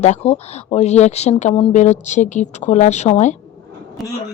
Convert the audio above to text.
দেখো ওর রিয়াকশন কেমন বেরোচ্ছে গিফট খোলার সময়।